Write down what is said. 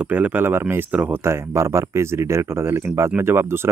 तो पहले पहले बार में इस तरह होता है, बार बार पेज रिडायरेक्ट हो रहा है, लेकिन बाद में जब आप दूसरा